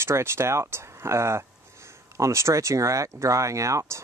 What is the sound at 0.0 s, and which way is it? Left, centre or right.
Speech, right.